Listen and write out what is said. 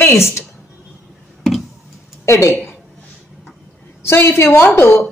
Least a day. So if you want to